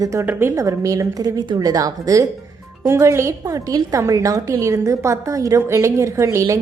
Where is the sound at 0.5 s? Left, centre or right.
Right.